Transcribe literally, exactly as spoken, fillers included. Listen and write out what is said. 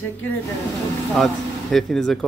Teşekkür ederim. Çok sağ ol. Hadi hepinize kolay.